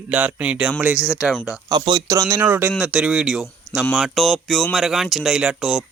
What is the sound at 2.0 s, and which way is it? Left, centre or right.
Speech, right.